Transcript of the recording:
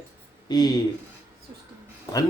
ఈ అన్ని.